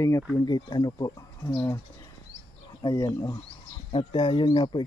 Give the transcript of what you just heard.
Kalingap yung gate ano po. Ayan oh. At yun nga po.